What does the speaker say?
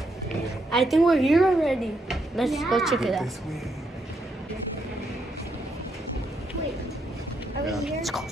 I think we're here already. Let's go check it out. This way. Wait, are we here?